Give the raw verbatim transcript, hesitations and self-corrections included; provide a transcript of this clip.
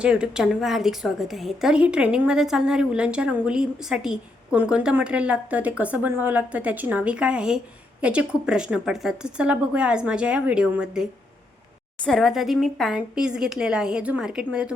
YouTube चॅनलवर हार्दिक स्वागत आहे. तर ही ट्रेंडिंगमध्ये चालणारी उलनच्या रंगोलीसाठी कोणकोणतं मटेरियल लागतं, ते कसं बनवावं लागतं, त्याची नावे काय आहे, याचे खूप प्रश्न पडतात. तर चला बघूया आज माझ्या या व्हिडिओमध्ये. सर्वात आधी मी पॅन्ट पीस घेतलेला आहे, जो मार्केटमध्ये.